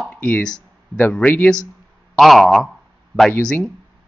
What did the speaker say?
Is the radius r by using